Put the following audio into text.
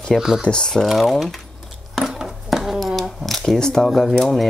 Aqui é a proteção. Aqui está o Gavião Negro.